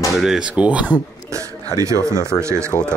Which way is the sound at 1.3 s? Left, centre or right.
Right.